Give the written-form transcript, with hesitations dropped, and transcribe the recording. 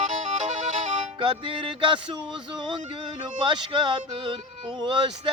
Kadırgası uzun gül başkadır. Bu özlem.